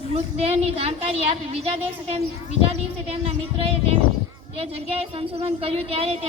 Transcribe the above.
મૃતદેહની જાણકારી આપી. બીજા દિવસે તેમના મિત્રએ તે જગ્યાએ સંશોધન કર્યું ત્યારે.